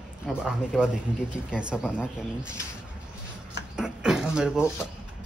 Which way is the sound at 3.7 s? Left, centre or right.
Centre.